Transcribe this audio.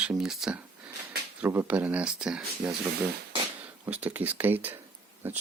Місце. Труби перенести. Я зробив ось такий скейт.